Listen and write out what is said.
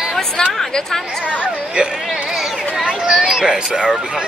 No, it's not. The time is wrong. Yeah. Yeah, it's an hour behind.